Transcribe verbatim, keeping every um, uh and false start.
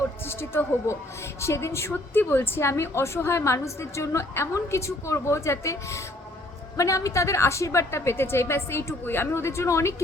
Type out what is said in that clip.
প্রতিষ্ঠিত হব, সেদিন সত্যি বলছি আমি অসহায় মানুষদের জন্য এমন কিছু করব যাতে মানে আমি তাদের আশীর্বাদটা পেতে চাই, ব্যাস এইটুকুই। আমি ওদের জন্য অনেক।